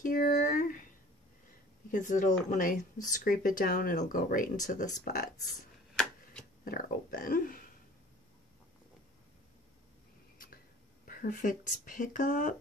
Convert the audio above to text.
Here, because it'll, when I scrape it down, it'll go right into the spots that are open. Perfect Pickup.